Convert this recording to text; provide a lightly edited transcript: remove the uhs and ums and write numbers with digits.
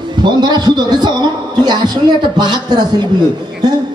Phone ধরার সুযোগ দিচ্ছ আমার? তুই আসলে একটা বাহাত্তর ছেলে বলে, হ্যাঁ।